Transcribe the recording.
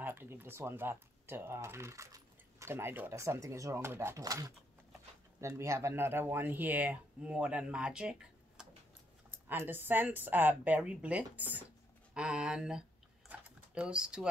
I have to give this one back to my daughter. Something is wrong with that one. Then we have another one here, More Than Magic. And the scents are Berry Blitz. And those two